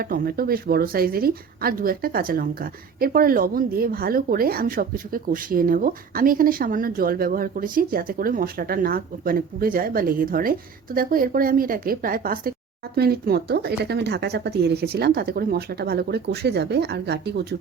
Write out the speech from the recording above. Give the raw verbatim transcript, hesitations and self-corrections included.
Tomato বেশ বড় সাইজেরই, আর দু একটা কাঁচা লঙ্কা। এরপরে লবণ দিয়ে ভালো করে আমি সব কিছুকে কষিয়ে নেব। আমি এখানে সামান্য জল ব্যবহার করেছি যাতে করে মশলাটা না মানে পুড়ে যায় বা লেগে ধরে। তো দেখো, এরপরে আমি এটাকে প্রায় পাঁচ থেকে সাত মিনিট মতো এটাকে আমি ঢাকা চাপা দিয়ে রেখেছিলাম, তাতে করে মশলাটা ভালো করে কষে যাবে আর গাটি কচুর।